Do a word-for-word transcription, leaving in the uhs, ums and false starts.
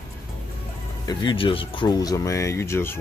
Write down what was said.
If you just a cruiser, man, you just